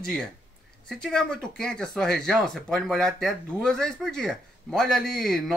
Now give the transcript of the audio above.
Dia. Se tiver muito quente a sua região, você pode molhar até duas vezes por dia. Molha ali.